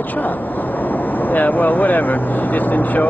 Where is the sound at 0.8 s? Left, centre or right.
Left.